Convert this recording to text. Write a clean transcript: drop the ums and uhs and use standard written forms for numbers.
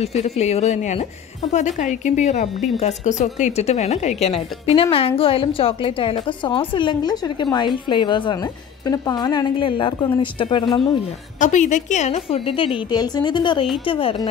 കുൽഫിയുടെ flavour തന്നെയാണ്. അപ്പോൾ അത് കഴിക്കുമ്പോൾ ഈ റബ്ഡിയും കസ്കസും ഒക്കെ ഇട്ടിട്ട് വേണം കഴിക്കാനായിട്ട്. പിന്നെ മാംഗോ ആയാലും ചോക്ലേറ്റ് ആയാലും ഒക്കെ സോസ് ഇല്ലെങ്കിൽ ശരിക്കും മൈൽഡ് ഫ്ലേവേഴ്സാണ്. പിന്നെ പാനാണെങ്കിൽ എല്ലാവർക്കും അങ്ങനെ ഇഷ്ടപ്പെടണമെന്നില്ല. അപ്പോൾ ഇതൊക്കെയാണ് ഫുഡിന്റെ ഡീറ്റെയിൽസ്. ഇനി ഇതിന്റെ റേറ്റ് വരുന്നത്.